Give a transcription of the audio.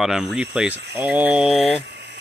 Replace all